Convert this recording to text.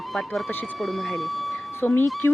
फुटपाथवर तशीच पडून राहिली. सो मी क्यू.